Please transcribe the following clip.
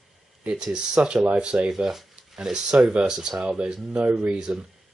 It is such a lifesaver and it's so versatile. There's no reason